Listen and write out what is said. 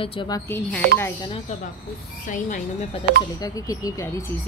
जब आपके in hand आएगा ना तब आपको सही मायनों में पता चलेगा कि कितनी प्यारी चीज़ है।